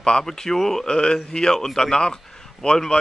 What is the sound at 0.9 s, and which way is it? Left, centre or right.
Speech, left.